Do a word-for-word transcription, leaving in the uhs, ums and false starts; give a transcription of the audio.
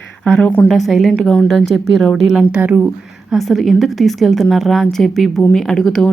అరవకుండా సైలెంట్గా ఉండని చెప్పి రౌడీలు అంటారు. అసలు ఎందుకు తీసుకెళ్తున్నారా అని చెప్పి భూమి అడుగుతూ.